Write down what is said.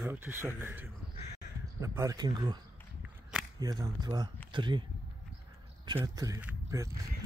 Utisak na parkingu 1, 2, 3, 4, 5.